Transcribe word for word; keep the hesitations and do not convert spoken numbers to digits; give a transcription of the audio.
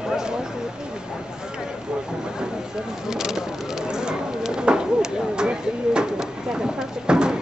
Got the perfect.